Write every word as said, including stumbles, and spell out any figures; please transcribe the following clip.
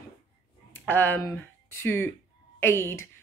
um, to aid.